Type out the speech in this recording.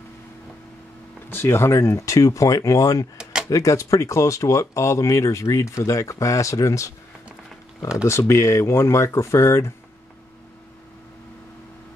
See 102.1. I think that's pretty close to what all the meters read for that capacitance. This will be a 1 microfarad.